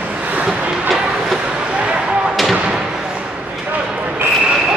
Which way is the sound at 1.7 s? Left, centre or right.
Right.